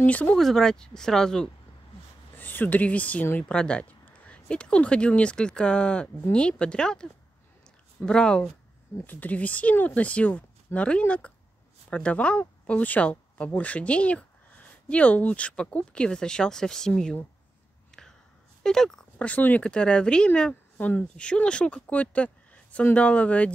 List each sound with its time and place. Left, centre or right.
0.0 s speech: left
0.4 s speech: centre
2.3 s speech: left
9.0 s speech: left; by 17.2 s centre
17.9 s a sound: centre
18.6 s speech: centre
19.1 s speech: left